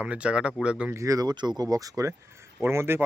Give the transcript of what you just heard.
সামনের জায়গাটা পুরো একদম ঘিরে দেবো চৌকো বক্স করে। ওর মধ্যেই।